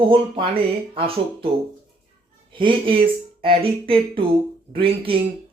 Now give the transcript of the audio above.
Alcohol পানে আসক্ত। He is addicted to drinking.